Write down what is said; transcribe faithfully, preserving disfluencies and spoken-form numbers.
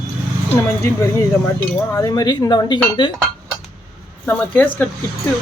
நம்ம இன்ஜின் பேரிங்க இதை மாட்டிடுவோம். அதே மாதிரி இந்த வண்டிக்கு வந்து நம்ம கேஸ்கட் கிட்டு.